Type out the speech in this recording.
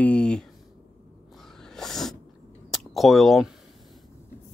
The coil on.